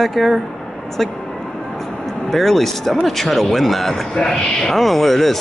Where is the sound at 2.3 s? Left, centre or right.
Centre.